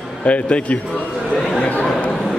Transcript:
Hey, thank you.